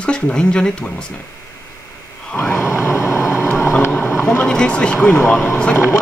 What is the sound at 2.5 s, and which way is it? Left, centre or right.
Vehicle, left.